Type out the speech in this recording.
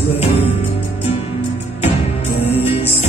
Rain. Thanks.